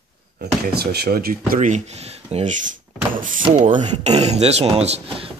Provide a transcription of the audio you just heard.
Okay, so I showed you three. There's four. This one was